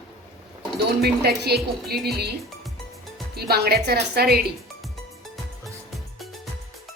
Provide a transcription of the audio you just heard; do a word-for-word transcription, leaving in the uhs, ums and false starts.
दोन मिनिटाची एक उकली दिली की बांगड्याचा रस्सा रेडी.